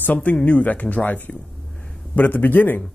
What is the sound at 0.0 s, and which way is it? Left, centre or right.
Speech, left.